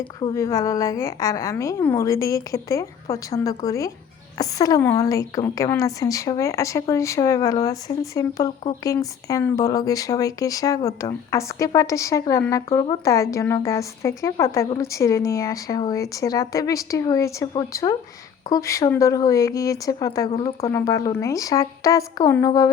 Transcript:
খুবই ভালো লাগে আর আমি মুড়ি দিয়ে খেতে পছন্দ করি। আসসালামু আলাইকুম, কেমন আছেন সবাই? আশা করি সবাই ভালো আছেন। সিম্পল কুকিংস অ্যান্ড ব্লগে সবাইকে স্বাগতম। আজকে পাটের শাক রান্না করব, তার জন্য গাছ থেকে পাতাগুলো ছিঁড়ে নিয়ে আসা হয়েছে। রাতে বৃষ্টি হয়েছে প্রচুর, খুব সুন্দর হয়ে গিয়েছে পাতাগুলো, কোনো ভালো নেই। শাকটা আজকে অন্যভাবে।